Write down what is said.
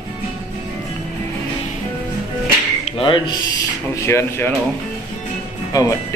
Large. Oh, siya ano, oh. Oh,